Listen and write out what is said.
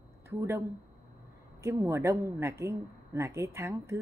Thu đông. Cái mùa đông là cái tháng thứ.